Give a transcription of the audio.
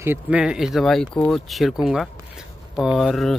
खेत में इस दवाई को छिड़कूंगा और।